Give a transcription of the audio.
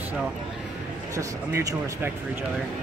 So it's just a mutual respect for each other.